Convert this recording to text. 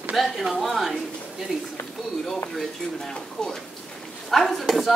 Met in a line getting some food over at juvenile court. I was the presiding.